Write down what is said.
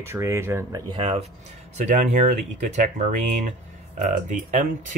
Reagent that you have. So down here, the EcoTech Marine, the M2